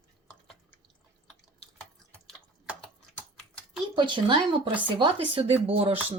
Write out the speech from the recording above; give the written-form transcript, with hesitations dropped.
І починаємо просівати сюди борошно.